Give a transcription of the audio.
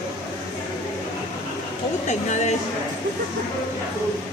好定啊你！